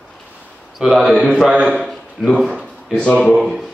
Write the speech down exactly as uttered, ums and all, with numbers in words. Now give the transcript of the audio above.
so that the uterine loop is not broken.